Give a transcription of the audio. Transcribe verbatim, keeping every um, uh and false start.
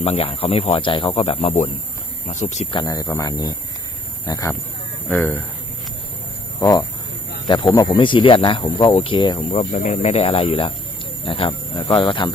บางอย่างเขาไม่พอใจเขาก็แบบมาบ่นมาซุบซิบกันอะไรประมาณนี้ นะครับ เออ ก็ แต่ผมอะผมไม่ซีเรียสนะ ผมก็โอเค ผมก็ไม่ไม่ไม่ได้อะไรอยู่แล้ว นะครับแล้วก็ก็ทำ